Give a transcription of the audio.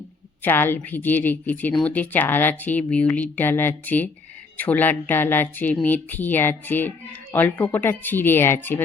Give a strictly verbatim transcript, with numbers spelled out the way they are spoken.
চাল ভিজিয়ে রেখেছি। এর মধ্যে চাল আছে, বিউলির ডাল আছে, ছোলার ডাল আছে, মেথি আছে, অল্প কটা চিড়ে আছে।